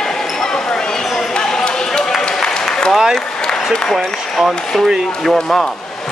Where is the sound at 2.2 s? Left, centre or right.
Centre.